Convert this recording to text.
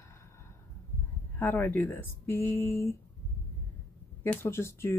How do I do this? B, I guess we'll just do